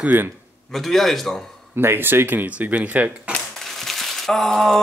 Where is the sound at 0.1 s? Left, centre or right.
Right.